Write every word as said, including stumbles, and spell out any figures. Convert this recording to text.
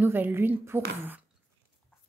Nouvelle lune pour vous.